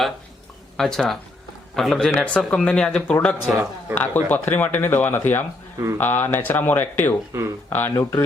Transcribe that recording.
અચ્છા, મતલબ જે નેટસર્ફ કંપનીની આ જે પ્રોડક્ટ છે, આ કોઈ પથરી માટેની દવા નથી આમ. આ નેચરામોર એક્ટિવ, ન્યુટ્રી.